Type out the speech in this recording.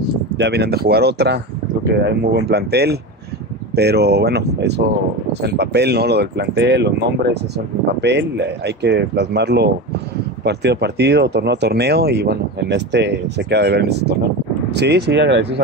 Ya vienen de jugar otra, creo que hay muy buen plantel, pero bueno, eso es en el papel, ¿no? Lo del plantel, los nombres, eso en el papel, hay que plasmarlo partido a partido, torneo a torneo, y bueno, en este se queda de ver en este torneo. Sí, agradecidos.